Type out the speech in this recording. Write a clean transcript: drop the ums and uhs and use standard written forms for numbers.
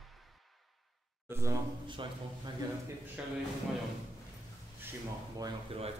Ez a sajtó megjelent képviselői, nagyon sima bajnoki rajt.